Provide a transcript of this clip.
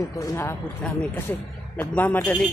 Ito inaabot namin kasi nagmamadali.